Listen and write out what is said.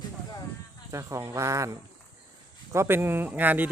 เจ้าของบ้าน ก็เป็นงานดี